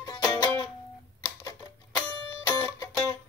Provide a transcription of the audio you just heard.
(no speech)